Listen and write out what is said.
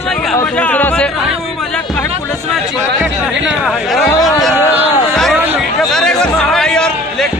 और दूसरा से मजा कहीं पुलिस में। सर, एक बार सिपाही और।